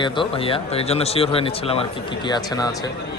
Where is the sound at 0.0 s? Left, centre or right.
Centre.